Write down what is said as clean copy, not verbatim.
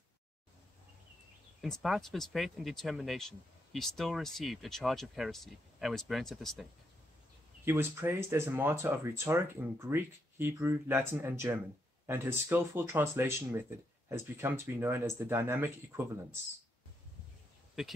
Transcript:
In spite of his faith and determination, he still received a charge of heresy and was burnt at the stake. He was praised as a martyr of rhetoric in Greek, Hebrew, Latin, and German, and his skillful translation method has become to be known as the dynamic equivalence. The